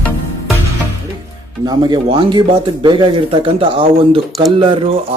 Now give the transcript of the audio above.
ನೋಡಿ, ನಮಗೆ ವಾಂಗಿಬಾತ್ಗೆ ಬೇಕಾಗಿರ್ತಕ್ಕಂಥ ಆ ಒಂದು ಕಲ್ಲರು,